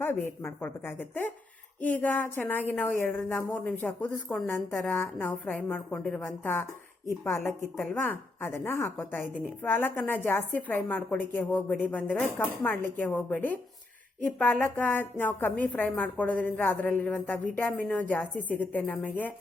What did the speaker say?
Wait ಮಾಡ್ಕೊಳ್ಬೇಕಾಗತ್ತೆ. ಈಗ ಚೆನ್ನಾಗಿ ನಾವು 2ರಿಂದ 3 ನಿಮಿಷ ಕುದಿಸ್ಕೊಂಡ ನಂತರ ನಾವು ಫ್ರೈ ಮಾಡ್ಕೊಂಡಿರುವಂಥ ಈ ಪಾಲಕ್ ಇತ್ತಲ್ವ, ಅದನ್ನು ಹಾಕೋತಾ ಇದ್ದೀನಿ. ಪಾಲಕನ್ನು ಜಾಸ್ತಿ ಫ್ರೈ ಮಾಡ್ಕೊಳ್ಳಿಕ್ಕೆ ಹೋಗಬೇಡಿ ಬಂದರೆ, ಕಪ್ ಮಾಡಲಿಕ್ಕೆ ಹೋಗಬೇಡಿ. ಈ ಪಾಲಕ ನಾವು ಕಮ್ಮಿ ಫ್ರೈ ಮಾಡ್ಕೊಳ್ಳೋದ್ರಿಂದ ಅದರಲ್ಲಿರುವಂಥ ವಿಟಮಿನು ಜಾಸ್ತಿ ಸಿಗುತ್ತೆ ನಮಗೆ.